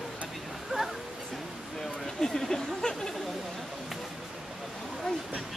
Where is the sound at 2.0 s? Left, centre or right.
Centre.